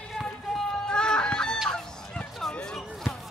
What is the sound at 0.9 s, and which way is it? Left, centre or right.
Fowl, centre.